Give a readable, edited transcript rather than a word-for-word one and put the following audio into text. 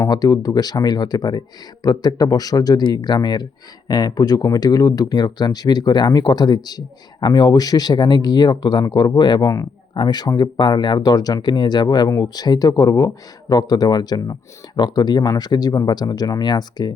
মহতী উদ্যোগে সামিল হতে পারে। প্রত্যেকটা বৎসর যদি গ্রামের পুজো কমিটিগুলো উদ্যোগ নিয়ে রক্তদান শিবির করে, আমি কথা দিচ্ছি, আমি অবশ্যই সেখানে গিয়ে রক্তদান করব এবং আমি সঙ্গে পারলে আর 10 জনকে নিয়ে যাব এবং উৎসাহিত করব রক্ত দেওয়ার জন্য, রক্ত দিয়ে মানুষকে জীবন বাঁচানোর জন্য। আমি আজকে।